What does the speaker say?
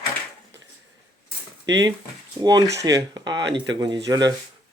I łącznie, ani tego nie dzielę.